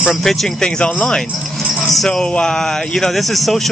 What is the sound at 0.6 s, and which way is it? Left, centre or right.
Speech, left.